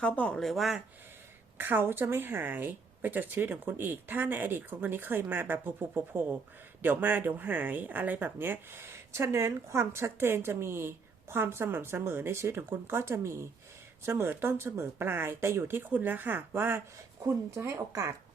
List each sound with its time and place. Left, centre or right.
0.3 s speech: centre
1.5 s speech: right
17.2 s speech: right